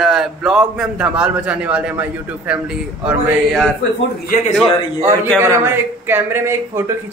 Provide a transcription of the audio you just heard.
Blog में हम धमाल मचाने वाले हैं हमारी यूट्यूब फैमिली। और मैं यार फोटो खींचे कैसी आ रही है और ये कैमरे में एक फोटो।